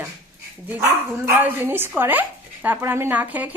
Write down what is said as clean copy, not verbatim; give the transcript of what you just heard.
দিদি ভুলভাল জিনিস করে, তারপর আমি না খেয়ে।